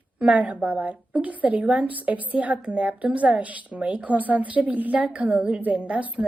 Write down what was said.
Merhabalar. Bugün sizlere Juventus FC hakkında yaptığımız araştırmayı Konsantre Bilgiler kanalı üzerinden sunacağım.